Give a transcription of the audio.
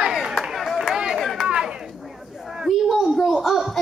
We won't grow up.